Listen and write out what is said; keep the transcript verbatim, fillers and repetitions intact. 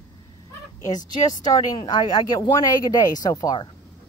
is just starting. I, I get one egg a day so far.